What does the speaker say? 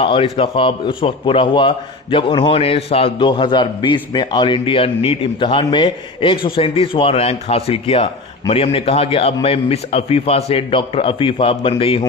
और इसका ख्वाब उस वक्त पूरा हुआ जब उन्होंने साल 2020 में all India NEET इम्तिहान में 137वां रैंक हासिल किया। मरियम ने कहा कि अब मैं मिस अफीफा से डॉक्टर अफीफा बन गई हूँ।